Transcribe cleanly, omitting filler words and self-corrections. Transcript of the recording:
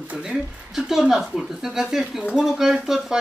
Întâlnire și tot n-ascultă. Se găsește unul care tot face.